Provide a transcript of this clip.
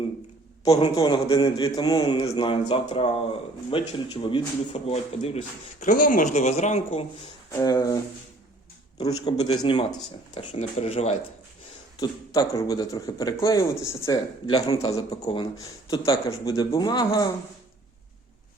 Погрунтовано години 2 тому, не знаю, завтра ввечері чи в обід буду фарбувати, подивлюсь. Крило, можливо, зранку. Ручка буде зніматися, так що не переживайте. Тут також буде трохи переклеюватися, це для ґрунта запаковано. Тут також буде бумага.